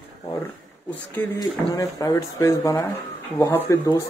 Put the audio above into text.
और उसके लिए इन्होंने प्राइवेट स्पेस बनाया। वहाँ पे दो।